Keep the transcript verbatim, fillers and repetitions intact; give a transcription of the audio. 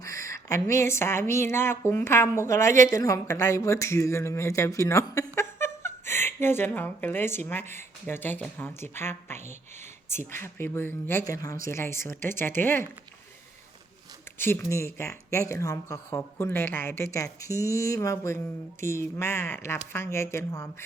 อันเมษามีนากุมภามกรายายจันหอมก็ไล่บ่ถือกันเลยแม่จ้ะพี่น้อง ยายจันหอมก็เลยสิมาเดี๋ยวยายจันหอมสิพาไป สิพาไปเบิ่งยายจันหอมสิไลฟ์สดเด้อจ้ะเด้อ คลิปนี้ก็ยายจันหอมก็ขอบคุณหลายๆเด้อจ้ะที่มาเบิ่งที่มารับฟังยายจันหอม